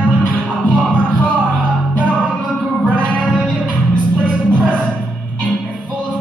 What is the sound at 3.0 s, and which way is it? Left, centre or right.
Music, left.